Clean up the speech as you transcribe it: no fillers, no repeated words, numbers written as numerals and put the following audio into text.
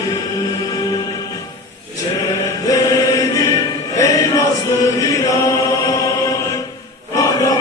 Çehredir ey nazlı hilal.